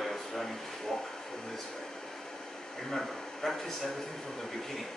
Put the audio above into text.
I was learning to walk from this way. Remember, practice everything from the beginning.